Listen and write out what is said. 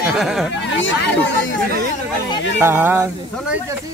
Ajá. Solo dice así.